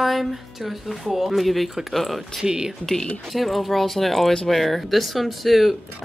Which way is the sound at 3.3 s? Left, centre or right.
Centre.